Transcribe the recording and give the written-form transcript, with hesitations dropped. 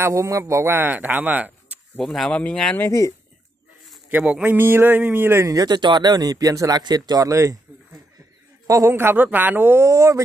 ผมครับบอกว่าถามว่า ผมถามว่ามีงานไหมพี่ แกบอกไม่มีเลยไม่มีเลยนี่เดี๋ยวจะจอดแล้วนี่เปลี่ยนสลักเสร็จจอดเลย พอผมขับรถผ่านโอ้ยไป